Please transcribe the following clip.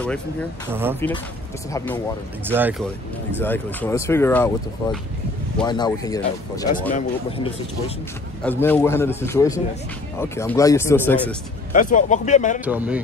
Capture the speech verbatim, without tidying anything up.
Away from here, Uh-huh. Phoenix, just have no water. Exactly, exactly. So let's figure out what the fuck, why now we can't get enough fucking water. As men, we'll, we'll handle the situation. As men, we'll handle the situation? Yes. Okay, I'm glad you're still sexist. That's what, what could be a man. Tell me.